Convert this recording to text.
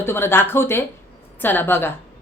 तुम्हाला दाखवते, चला बघा.